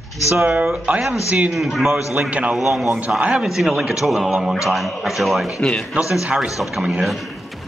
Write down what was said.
So, I haven't seen Mo's Link in a long, long time. I haven't seen a Link at all in a long, long time, I feel like. Yeah. Not since Harry stopped coming here.